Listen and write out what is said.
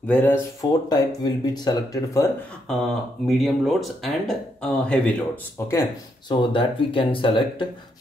Whereas fourth type will be selected for medium loads and heavy loads. Okay, so that we can select.